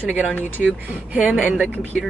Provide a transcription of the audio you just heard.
To get on YouTube, him and the computer.